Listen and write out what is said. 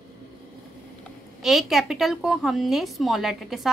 ए capital को हमने small letter के साथ।